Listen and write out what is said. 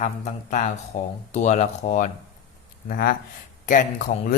ำต่างๆของตัวละคร นะฮะแก่นของเ